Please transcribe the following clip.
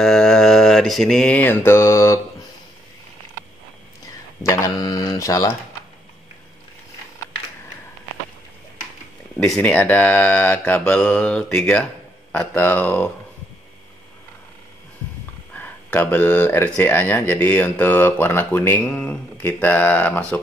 Di sini untuk jangan salah, di sini ada kabel 3 atau kabel RCA-nya. Jadi untuk warna kuning kita masuk.